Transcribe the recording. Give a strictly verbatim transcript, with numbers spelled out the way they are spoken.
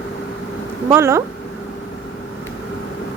বলো।